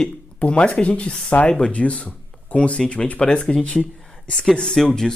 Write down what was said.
Por mais que a gente saiba disso conscientemente, parece que a gente esqueceu disso.